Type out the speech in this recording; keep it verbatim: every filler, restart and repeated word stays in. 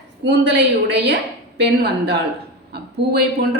கூந்தலை உடைய பெண் வந்தாள். பூவை போன்ற.